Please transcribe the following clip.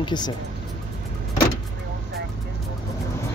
Келсе.